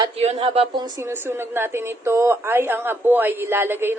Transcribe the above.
At yun, habang pong sinusunog natin ito ay ang abo ay ilalagay.